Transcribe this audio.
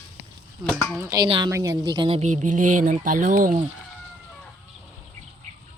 Ang kainaman yan, hindi ka nabibili ng talong.